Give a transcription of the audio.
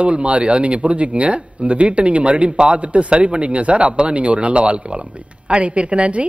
மாதிரி, அதை நீங்க புரிஞ்சுக்குங்க. இந்த வீட்டை நீங்க மறுபடியும் பார்த்துட்டு சரி பண்ணிக்கங்க சார். அப்பதான் நீங்க ஒரு நல்ல வாழ்க்கை வாழ முடியும். அழைப்பிற்கு நன்றி.